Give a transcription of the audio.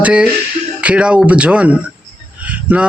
સાથે ખેડા ઉપઝોનના.